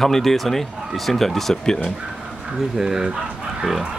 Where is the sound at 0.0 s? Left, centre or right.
Centre.